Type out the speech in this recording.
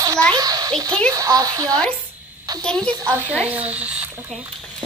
Slime. Wait, can you just off yours? Can you just off yours? Okay.